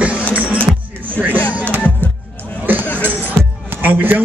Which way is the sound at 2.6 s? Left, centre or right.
Right.